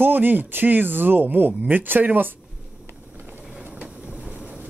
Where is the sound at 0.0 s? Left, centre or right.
Right.